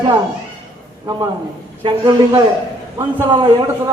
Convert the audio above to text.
ನಮ್ಮ ಶಂಕರಲಿಂಗ ಒಂದ್ಸಲ ಅಲ್ಲ, ಎರಡು ಸಲ.